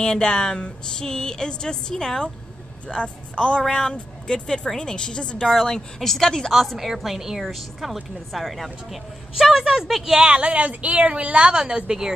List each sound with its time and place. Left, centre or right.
0.0 s speech: centre
2.9 s a woman's voice: left
3.6 s a woman's voice: centre
5.5 s a woman's voice: centre
10.1 s a woman's voice: right